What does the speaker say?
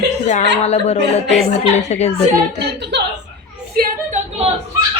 सगळे आम्हाला भरवलं, ते भरले, सगळेच भरले होते. Santa Claus.